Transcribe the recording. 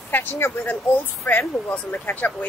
Catching up with an old friend who was on the catch-up.